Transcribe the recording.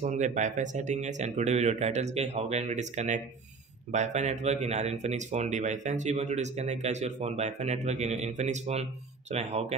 Phone guy Wi-Fi setting guys, and today video titles guys, how can we disconnect Wi-Fi network in our Infinix phone device. Friends, you want to disconnect guys your phone Wi-Fi network in your Infinix phone, so how can